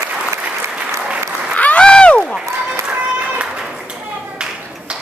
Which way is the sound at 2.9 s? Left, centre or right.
Right.